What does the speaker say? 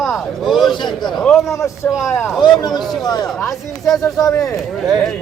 ఓం నమః శివాయ. ఓం నమః శివాయ. కాశీ విశ్వేశ్వర స్వామి.